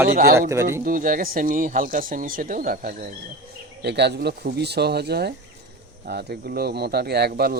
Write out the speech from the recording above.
বাড়িতে রাখতে পারি। দু জায়গায় সেমি, হালকা সেমি সেটেও রাখা যায় এগুলো। এই গাছগুলো খুবই সহজ হয়, আর এগুলো মোটামুটি একবার।